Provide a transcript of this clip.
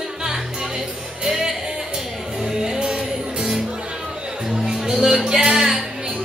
In my head. Look at me.